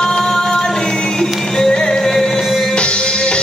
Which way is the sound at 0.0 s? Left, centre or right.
Centre.